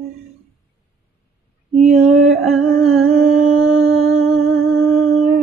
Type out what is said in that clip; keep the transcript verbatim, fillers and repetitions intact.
Your eyes.